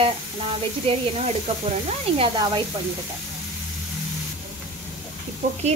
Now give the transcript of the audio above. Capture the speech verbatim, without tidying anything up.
நான் வெஜிடேரியனாக எடுக்க போகிறேன்னா நீங்கள் அதை அவாய்ட் பண்ணிடுங்க. இப்போ கீரை.